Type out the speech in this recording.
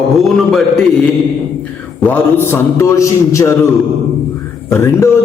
ప్రభువును బట్టి వారు సంతోషించారు. రెండవ.